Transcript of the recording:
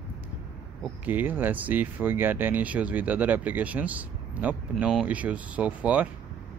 Okay, let's see if we get any issues with other applications. Nope, no issues so far.